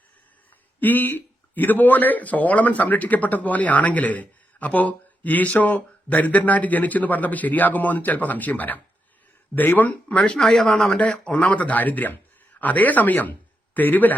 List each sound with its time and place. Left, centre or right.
0.8 s speech: left
10.3 s speech: centre
10.8 s speech: left